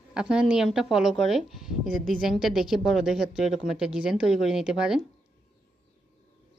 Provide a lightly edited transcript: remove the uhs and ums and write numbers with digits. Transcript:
আপনারা নিয়মটা ফলো করে এই যে ডিজাইনটা দেখে বড়দের ক্ষেত্রে এরকম একটা ডিজাইন তৈরি করে নিতে পারেন।